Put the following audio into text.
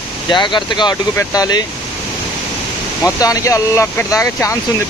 జాగ్రత్తగా అడుగు పెట్టాలి. మొత్తానికి అక్కడ దాకా ఛాన్స్ ఉంది.